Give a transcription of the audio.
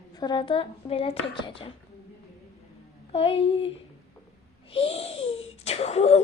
Sonra da belə tökəcəm. Ay. Çok oldu.